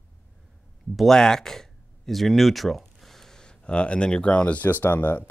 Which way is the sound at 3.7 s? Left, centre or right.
Left.